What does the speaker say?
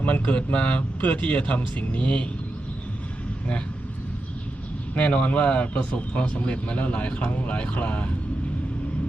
มันเกิดมาเพื่อที่จะทำสิ่งนี้ นะ แน่นอนว่าประสบความสำเร็จมาแล้วหลายครั้งหลายครา